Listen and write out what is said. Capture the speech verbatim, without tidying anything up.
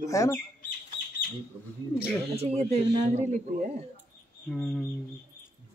है ना। अच्छा, ये देवनागरी लिपि है। हम्म।